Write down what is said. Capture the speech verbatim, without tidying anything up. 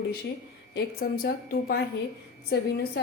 थोडीशी एक चमचा तूप आहे. चवीनुसार.